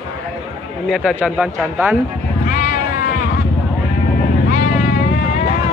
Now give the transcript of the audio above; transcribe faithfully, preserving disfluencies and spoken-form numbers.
Ini ada jantan-jantan.